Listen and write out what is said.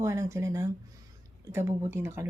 Lang sila ng ikabubuti ng kaluluwa.